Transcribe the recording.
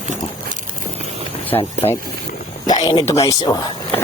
Saan? Right? Kaya nito guys, oh.